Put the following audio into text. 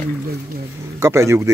Kap egy nyugdíjat.